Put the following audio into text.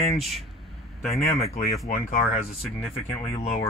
Change dynamically if one car has a significantly lower